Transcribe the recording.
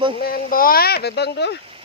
แม่นบ่ ไปเบิ่งดู